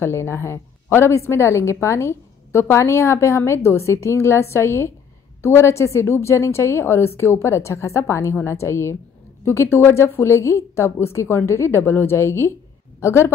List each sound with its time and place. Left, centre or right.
0.0 s a woman's voice: left